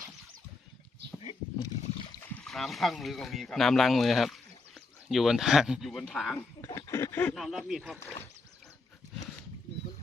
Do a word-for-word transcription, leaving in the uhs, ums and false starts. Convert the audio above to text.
น้ำข้างมือก็มีครับ น้ำล้างมือครับ อยู่บนทาง อยู่บนถาง น้ำรับมีดครับ